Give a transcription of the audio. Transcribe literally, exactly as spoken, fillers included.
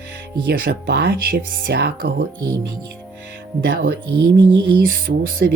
еже паче всякого имени, да о имени Иисусове.